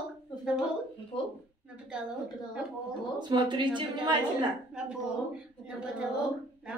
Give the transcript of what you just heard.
На пол. На пол. На потолок. На потолок. На пол. Смотрите внимательно. На пол. На потолок. На.